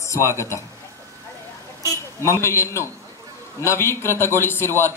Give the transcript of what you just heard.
ಸ್ವಾಗತ. ಮುಂಬೈಯನ್ನು ನವೀಕೃತಗೊಳಿಸಿರುವ.